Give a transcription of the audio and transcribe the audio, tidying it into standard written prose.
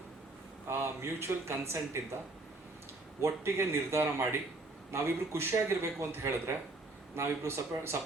Mutual ಕನ್ಸೆಂಟಿಂದ ಒಟ್ಟಿಗೆ ನಿರ್ಧಾರ ಮಾಡಿ, ನಾವಿಬ್ರು ಖುಷಿಯಾಗಿರ್ಬೇಕು ಅಂತ ಹೇಳಿದ್ರೆ ನಾವಿಬ್ರು.